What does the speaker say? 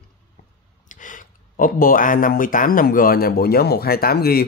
Oppo A58 5G nè, bộ nhớ 128GB.